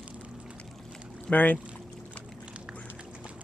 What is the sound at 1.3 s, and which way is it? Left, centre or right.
Speech, left.